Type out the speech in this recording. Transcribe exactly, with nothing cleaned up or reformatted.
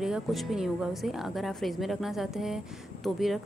कुछ भी नहीं होगा उसे। अगर आप फ्रिज में रखना चाहते हैं तो भी रख।